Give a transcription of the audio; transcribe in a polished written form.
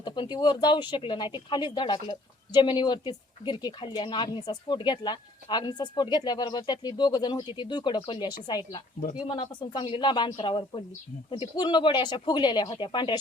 पण ती वर जाऊ शकलं नाही, ती खालीच धडकलं, जमिनीवरतीच गिरकी खाल्ली आणि अग्नीचा स्फोट घेतला. अग्नीचा स्फोट घेतल्याबरोबर त्यातली दोघ जण होती, ती दुईकडं पडली अशी साईडला. विमानापासून चांगली लांब अंतरावर पडली, पण ती पूर्ण बॉडी अशा फुगलेल्या होत्या पांढऱ्या.